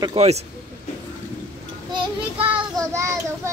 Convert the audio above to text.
Coisa. Significa algo dado.